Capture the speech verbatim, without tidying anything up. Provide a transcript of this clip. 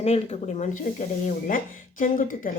சென்னையில் இருக்கக்கூடிய மனுஷனுக்கு இடையே உள்ள செங்குத்து தொலைவு.